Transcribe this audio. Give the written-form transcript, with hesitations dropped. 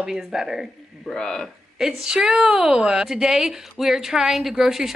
Is better. Bruh. It's true. Today we are trying to grocery shop.